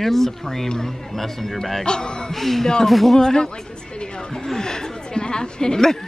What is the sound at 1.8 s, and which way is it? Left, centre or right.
Speech, left.